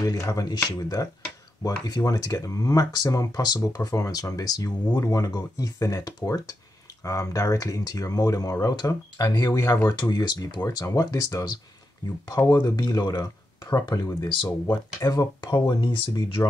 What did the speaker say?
Really have an issue with that. But if you wanted to get the maximum possible performance from this, you would want to go Ethernet port directly into your modem or router. And here we have our two USB ports. And what this does, you power the Beloader properly with this. So whatever power needs to be drawn